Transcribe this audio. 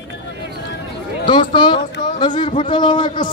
دوستو نذير ڀٽل اوهان.